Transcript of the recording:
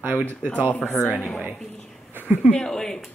It's all for her anyway. Happy. I can't wait.